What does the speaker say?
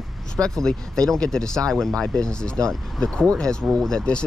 Respectfully, they don't get to decide when my business is done. The court has ruled that this